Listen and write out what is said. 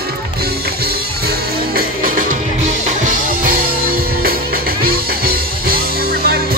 Everybody.